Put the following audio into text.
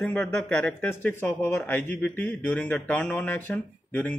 But the characteristics of our IGBT during the turn on action, during